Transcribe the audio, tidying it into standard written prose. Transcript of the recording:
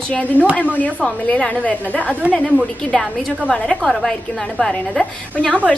ഇത് no ammonia ഫോർമുലയിലാണ് വരുന്നത്. അതുകൊണ്ട് തന്നെ മുടിക്ക് ഡാമേജ് ഒക്കെ വളരെ കുറവായിരിക്കും എന്നാണ് പറയുന്നത്. അപ്പോൾ ഞാൻ